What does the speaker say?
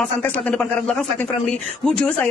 Santai, sleting depan karet belakang, sleting friendly wudu saya.